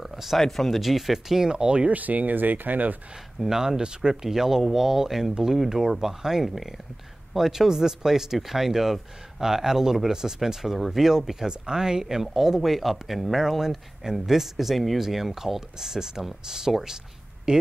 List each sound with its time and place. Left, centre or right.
0.0 s a sound: centre
0.4 s speech: centre; by 1.9 s right
1.9 s speech: right
3.3 s speech: centre